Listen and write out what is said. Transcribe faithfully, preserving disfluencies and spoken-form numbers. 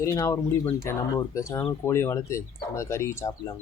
சரி, நான் ஒரு முடிவு பண்ணிட்டேன், நம்ம ஒரு பேசாமல் கோழியை வளர்த்து நம்ம கறி சாப்பிட்லாம்.